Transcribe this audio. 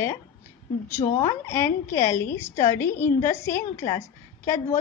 John and Kelly study in the same class. क्या वो